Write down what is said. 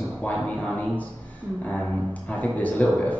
quite meet our needs. I think there's a little bit of